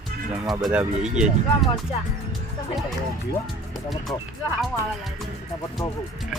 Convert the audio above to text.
જમવા બધા બેસી ગયા છે. મરચા. જો આવું આવે લાગે.